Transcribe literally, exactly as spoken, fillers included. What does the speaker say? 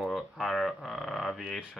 Aviation.